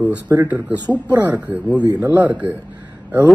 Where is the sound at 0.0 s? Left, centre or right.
Centre.